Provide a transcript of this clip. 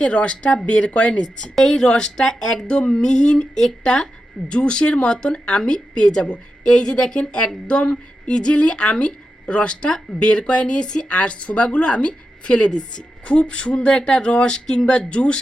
রসটা বের করে নিচ্ছি। এই রসটা একদম মিহিন একটা জুসের মতন আমি পেয়ে যাব। এই যে দেখেন, একদম ইজিলি আমি রসটা বের করে নিয়েছি আর ছোবাগুলো আমি ফেলে দিচ্ছি। খুব সুন্দর একটা রস কিংবা জুস।